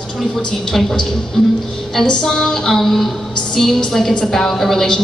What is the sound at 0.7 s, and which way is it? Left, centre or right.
A woman's voice, centre.